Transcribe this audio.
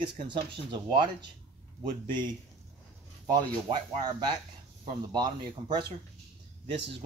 Biggest consumptions of wattage would be follow your white wire back from the bottom of your compressor. This is